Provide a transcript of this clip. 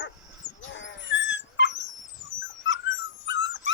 (no speech)